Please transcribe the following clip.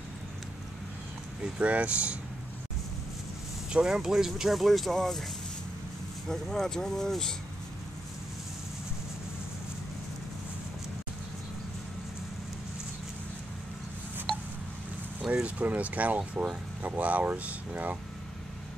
Eat grass. Show them police if you turn police dog. Come on, turn loose. Maybe just put him in his kennel for a couple hours, you know.